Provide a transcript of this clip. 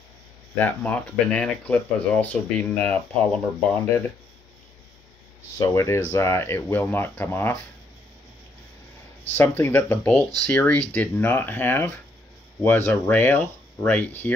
That mock banana clip has also been polymer bonded, so it will not come off. Something that the Bolt series did not have was a rail right here.